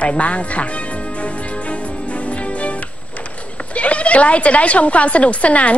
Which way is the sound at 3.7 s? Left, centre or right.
Left.